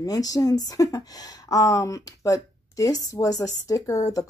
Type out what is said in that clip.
Mentions. But this was a sticker, the